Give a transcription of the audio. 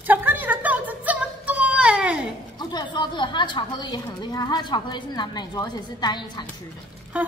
巧克力的豆子这么多哎！哦，对，说到这个，它的巧克力也很厉害，它的巧克力是南美洲，而且是单一产区的。